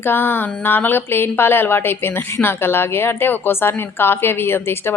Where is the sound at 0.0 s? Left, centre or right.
Left.